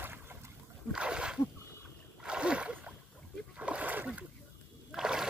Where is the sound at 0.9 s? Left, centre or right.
Centre.